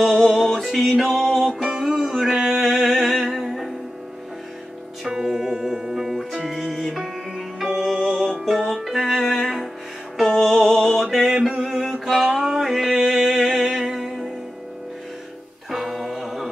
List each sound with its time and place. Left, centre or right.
0.2 s music: centre
5.0 s music: centre
11.3 s a sound: centre
11.6 s music: centre
15.7 s music: centre